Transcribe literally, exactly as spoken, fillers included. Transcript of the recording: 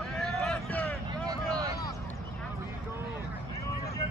Well good, well good.